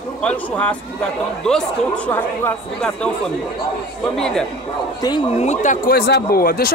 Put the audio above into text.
Olha o churrasco do gatão, 2 contos o churrasco do gatão, família. Família, tem muita coisa boa. Deixa